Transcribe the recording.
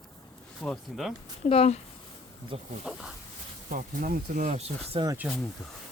Класні, да? Да. Заходь. Так, і нам це треба все натягнути.